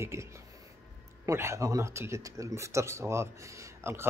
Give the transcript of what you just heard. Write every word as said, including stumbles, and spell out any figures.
والحيوانات اللي المفترسة وهذا.